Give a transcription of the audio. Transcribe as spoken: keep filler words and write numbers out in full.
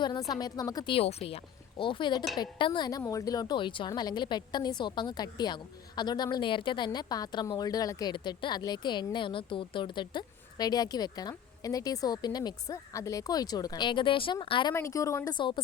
വരുന്ന സമയത്ത് നമുക്ക് തീ ഓഫ് ചെയ്യാം. ഓഫ് ചെയ്തിട്ട് പെട്ടെന്ന് തന്നെ മോൾഡിലോട്ട് ഒഴിച്ചോണം, അല്ലെങ്കിൽ പെട്ടെന്ന് ഈ സോപ്പ് അങ്ങ് കട്ടിയാകും. അതുകൊണ്ട് നമ്മൾ നേരത്തെ തന്നെ പാത്രം മോൾഡുകളൊക്കെ എടുത്തിട്ട് അതിലേക്ക് എണ്ണയൊന്ന് തൂത്ത് കൊടുത്തിട്ട് റെഡിയാക്കി വെക്കണം. എന്നിട്ട് ഈ സോപ്പിന്റെ മിക്സ് അതിലേക്ക് ഒഴിച്ചു കൊടുക്കണം. ഏകദേശം അരമണിക്കൂർ കൊണ്ട് സോപ്പ്.